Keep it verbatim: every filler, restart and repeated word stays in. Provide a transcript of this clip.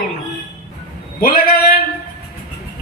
না। বলে গেলেন।